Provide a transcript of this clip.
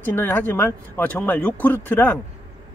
하지만 정말 요구르트랑.